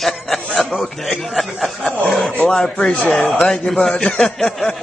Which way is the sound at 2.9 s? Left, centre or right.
Left.